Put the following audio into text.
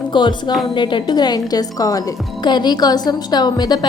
కోర్సుగా ఉండేటట్టు గ్రైండ్ చేసుకోవాలి. కర్రీ కోసం స్టవ్ మీద